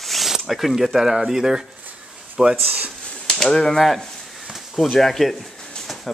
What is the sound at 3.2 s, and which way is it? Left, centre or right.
Speech, centre.